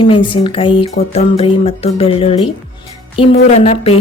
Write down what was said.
ಮೆಣಸಿನ್ಕಾಯಿ, ಕೊತ್ತಂಬರಿ ಮತ್ತು ಬೆಳ್ಳುಳ್ಳಿ ಈ ಮೂರನ್ನು ಪೇಸ್ಟ್.